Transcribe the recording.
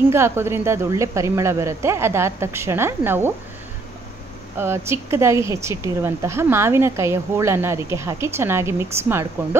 ಹಿಂಗೆ ಹಾಕೋದ್ರಿಂದ ಅದು ಒಳ್ಳೆ ಪರಿಮಳ ಬರುತ್ತೆ. ಅದಾದ ತಕ್ಷಣ ನಾವು ಚಿಕ್ಕದಾಗಿ ಹೆಚ್ಚಿಟ್ಟಿರುವಂತಹ ಮಾವಿನಕಾಯಿಯ ಹೋಳನ್ನು ಅದಕ್ಕೆ ಹಾಕಿ ಚೆನ್ನಾಗಿ ಮಿಕ್ಸ್ ಮಾಡಿಕೊಂಡು.